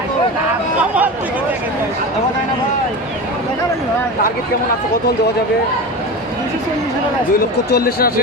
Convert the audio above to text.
Target কেমন আছে, কত হলে দেওয়া যাবে? 2,40,000।